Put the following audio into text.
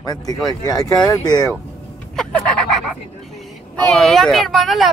Momentico, hay que ver el video. Ve a mi hermano la.